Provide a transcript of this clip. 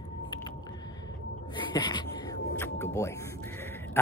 Good boy.